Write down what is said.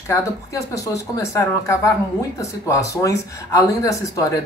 Porque as pessoas começaram a cavar muitas situações, além dessa história.